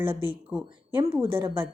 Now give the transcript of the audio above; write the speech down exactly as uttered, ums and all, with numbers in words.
ಬೇಕು ಎಂಬುದರ ಬಗ್ಗೆ.